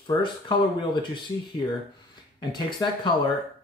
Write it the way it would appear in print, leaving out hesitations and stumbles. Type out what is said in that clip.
First color wheel that you see here and takes that color.